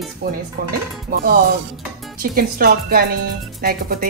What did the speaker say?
Spoon వేసుకోండి. Chicken stock కానీ లేకపోతే.